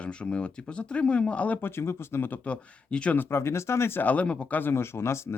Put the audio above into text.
Що ми от, типу, затримуємо, але потім випустимо. Тобто нічого насправді не станеться, але ми показуємо, що у нас не